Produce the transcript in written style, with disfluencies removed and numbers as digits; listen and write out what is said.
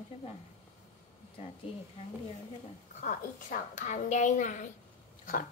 ใช่ป่ะ จ่าจีอีกครั้งเดียวใช่ป่ะ ขออีกสองครั้งได้ไหม ขอ